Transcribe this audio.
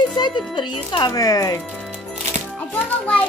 Excited for you covered. I don't know why.